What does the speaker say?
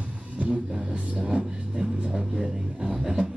You gotta stop. Things are getting out of hand.